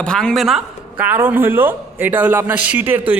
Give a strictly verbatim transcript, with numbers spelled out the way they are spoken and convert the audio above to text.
ভাঙবে না, কারণ হলো এটা হলো আপনার শীটের তৈরি।